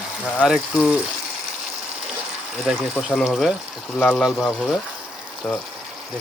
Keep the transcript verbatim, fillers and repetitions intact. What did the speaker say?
আর একটু এটাকে কষানো হবে, একটু লাল লাল ভাব হবে। তো।